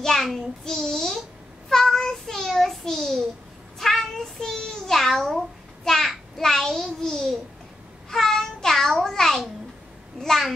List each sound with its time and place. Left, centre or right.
0.0 s a child's voice: centre
1.7 s child singing: centre
5.9 s a child's voice: centre
8.1 s a sound: centre
10.1 s a child's voice: centre